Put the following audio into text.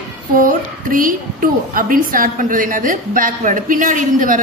4 3 2 அப்படின்னு ஸ்டார்ட் பண்றது என்னது? பேக்வேர்டு. பின்னாடி இருந்து வர.